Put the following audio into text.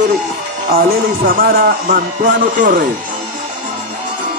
A Leli Samara Mantuano Torres.